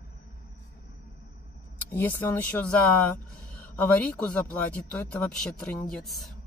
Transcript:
Если он еще за аварийку заплатит, то это вообще трындец.